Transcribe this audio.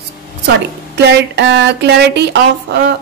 Sorry, clarity of.